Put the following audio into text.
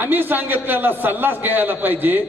आम्ही सांगितलेला सल्लाच घ्यायला पाहिजे.